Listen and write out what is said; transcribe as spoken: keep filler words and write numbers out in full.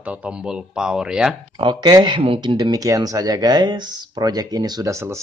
Atau tombol power ya. Oke, mungkin demikian saja guys. Project ini sudah selesai.